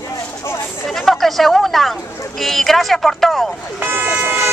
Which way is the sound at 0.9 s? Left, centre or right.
Centre.